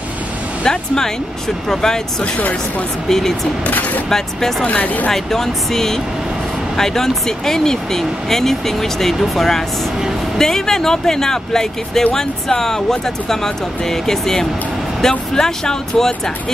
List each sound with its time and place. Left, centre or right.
0.7 s speech: centre
2.2 s speech: left
3.1 s speech: centre
3.6 s speech: left
4.1 s speech: centre
4.6 s speech: left
5.1 s speech: centre